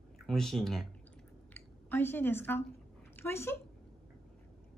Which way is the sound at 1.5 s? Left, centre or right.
Centre.